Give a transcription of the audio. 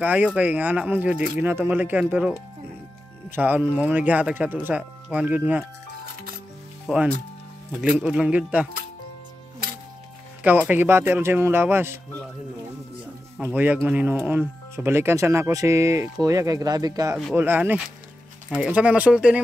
Kaayo kay nga anak man gyud di ginato malikan, pero saan mo man naghihatag sa ato sa kuan gyud nga kuan maglingkod lang gyud ta. Ikaw wa kay gibati aron sa imong lawas. Ang buyag man hinuon. So balikan sa nako si kuya kay grabe ka gol ani. Ay, unsa may masulti nimo?